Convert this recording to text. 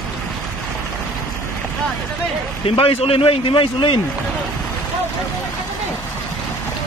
Timbang is ulin, wing, timbang is ulin.